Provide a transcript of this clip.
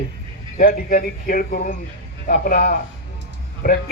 त्या ठिकाणी खेळ करून आपला प्रॅक्टिस.